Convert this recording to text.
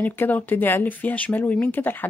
كده، وابتدي اقلب فيها شمال ويمين كده لحد.